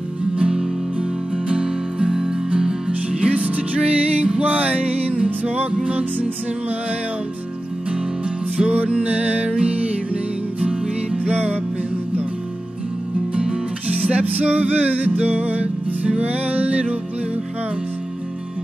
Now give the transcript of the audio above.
She used to drink wine and talk nonsense in my arms. It's ordinary evenings, we'd glow up in the dark. She steps over the door to her little blue house.